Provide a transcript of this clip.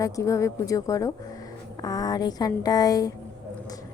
কিভাবে পুজো করো। আর এখানটায়।